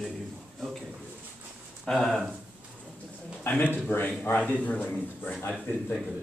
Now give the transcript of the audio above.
Okay, good. I meant to bring, or I didn't really mean to bring, I didn't think of it.